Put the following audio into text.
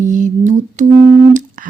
নতুন।